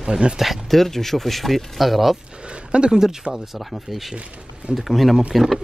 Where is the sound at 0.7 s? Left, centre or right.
Centre.